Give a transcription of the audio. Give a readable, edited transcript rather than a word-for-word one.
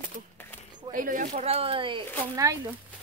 Ahí lo habían forrado con nylon.